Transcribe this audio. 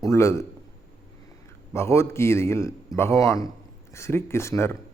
உள்ளது. பகவத்கீதையில் பகவான் ஸ்ரீகிருஷ்ணர்.